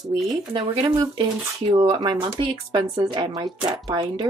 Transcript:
week. And then we're gonna move into my monthly expenses and my debt binder.